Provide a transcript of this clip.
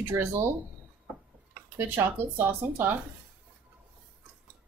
Drizzle the chocolate sauce on top.